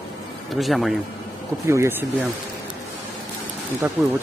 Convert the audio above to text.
Друзья мои, купил я себе вот такую вот.